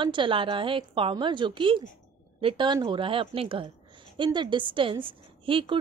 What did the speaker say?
चला रहा है? एक फार्मर जो कि रिटर्न हो रहा है अपने घर। In the distance he could